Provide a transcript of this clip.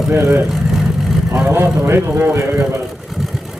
Veel. Aga vaatame Reino Koomi kõigepealt.